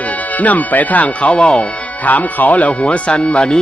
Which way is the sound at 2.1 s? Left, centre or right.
Left.